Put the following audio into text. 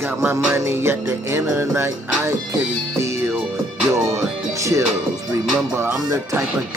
Got my money at the end of the night, I can feel your chills. Remember, I'm the type of